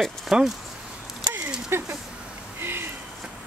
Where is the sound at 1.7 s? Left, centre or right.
Right.